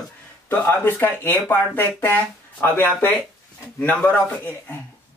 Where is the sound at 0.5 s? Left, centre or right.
Left.